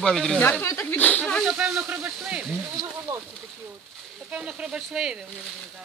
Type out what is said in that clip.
Як то я так відрізаю? То певно хробачливі. То певно хробачливі вони відрізають.